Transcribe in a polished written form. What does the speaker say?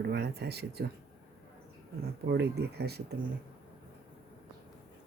વાળા થશે. જો, આમાં પોળી દેખાશે તમને.